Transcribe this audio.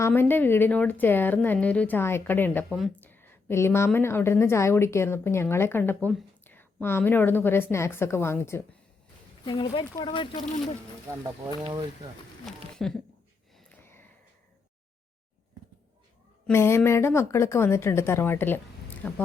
മാമന്റെ വീടിനോട് ചേർന്ന് തന്നെ ഒരു ചായക്കടയുണ്ട്. അപ്പം വല്യമാമൻ അവിടെ നിന്ന് ചായ കുടിക്കായിരുന്നു. അപ്പം ഞങ്ങളെ കണ്ടപ്പം മാമൻ അവിടെ നിന്ന് കുറേ സ്നാക്സൊക്കെ വാങ്ങിച്ചു. ഞങ്ങൾ പരിപ്പോടെ മേടിച്ചു കൊടുക്കുന്നുണ്ട്. മേമയുടെ മക്കളൊക്കെ വന്നിട്ടുണ്ട് തറവാട്ടിൽ. അപ്പോൾ